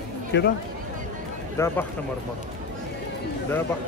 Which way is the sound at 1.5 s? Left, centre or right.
Centre.